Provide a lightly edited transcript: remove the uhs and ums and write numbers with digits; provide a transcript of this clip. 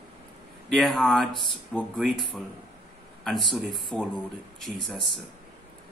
Their hearts were grateful, and so they followed Jesus.